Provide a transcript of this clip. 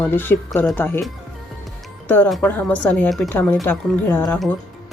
Shift करत आहे. तर आपण हा मसाला या पिठामध्ये टाकून घेणार आहोत.